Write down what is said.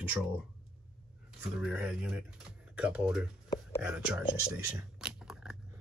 Control for the rear head unit, cup holder, and a charging station.